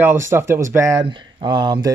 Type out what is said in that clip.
All the stuff that was bad, that